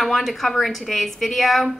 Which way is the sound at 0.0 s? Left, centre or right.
Centre.